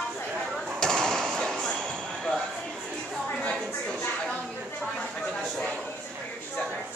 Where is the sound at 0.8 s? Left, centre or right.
Centre.